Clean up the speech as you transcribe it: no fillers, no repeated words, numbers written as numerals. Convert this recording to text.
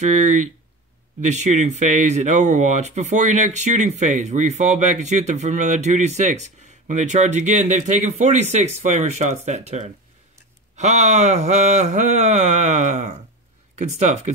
For the shooting phase in Overwatch before your next shooting phase, where you fall back and shoot them for another 2d6. When they charge again, they've taken 46 flamer shots that turn. Ha ha ha. Good stuff. Good.